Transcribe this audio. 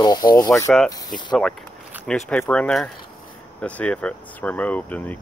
Little holes like that. You can put like newspaper in there to see if it's removed, and you